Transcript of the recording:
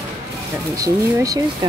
I think she knew where she was going.